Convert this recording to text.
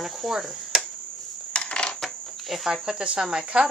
1/4. If I put this on my cutter,